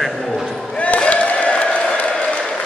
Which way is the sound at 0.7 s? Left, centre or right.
Left.